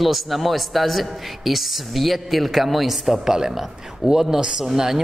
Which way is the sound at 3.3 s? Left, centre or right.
Centre.